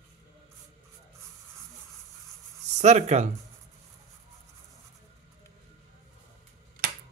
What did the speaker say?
Circle.